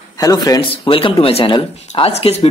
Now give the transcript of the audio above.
Hello friends, welcome to my channel. आज के इस